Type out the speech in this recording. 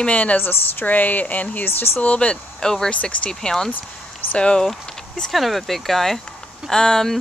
Came in as a stray, and he's just a little bit over 60 pounds, so he's kind of a big guy.